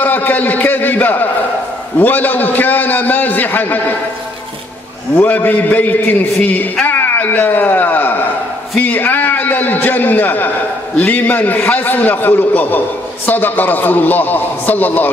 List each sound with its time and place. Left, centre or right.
0.0 s a man's voice: left
5.1 s a man's voice: left